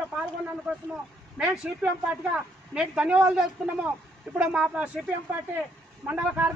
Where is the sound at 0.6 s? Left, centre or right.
Centre.